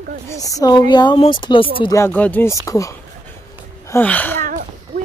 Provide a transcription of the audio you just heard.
So we are almost close to their Godwin school. Yeah.